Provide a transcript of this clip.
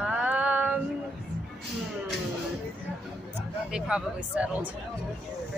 They probably settled.